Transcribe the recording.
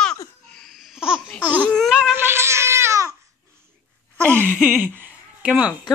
Come on.